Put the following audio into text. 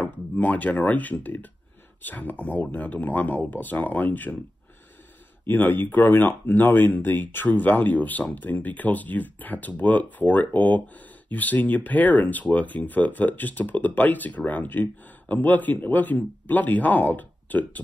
My generation did. Sound like I'm old now, I don't want I'm old, but I sound like I'm ancient. You know, you're growing up knowing the true value of something because you've had to work for it, or you've seen your parents working for just to put the basic around you and working bloody hard to